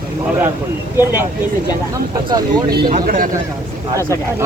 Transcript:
ಅವ್ರು ಹಾಕೊಂಡು. ಎಲ್ಲಿ ಎಲ್ಲಿ ಜಾಗ? ಆ ಕಡೆ.